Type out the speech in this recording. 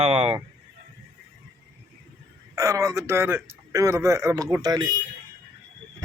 ஆமாம், அவர் வந்துட்டார். இவர் தான் நம்ம கூட்டாளி.